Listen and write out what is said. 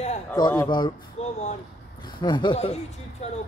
Got you both. Come on. Got a YouTube channel.